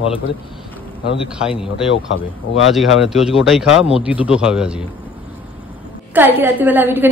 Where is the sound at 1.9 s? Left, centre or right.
Left.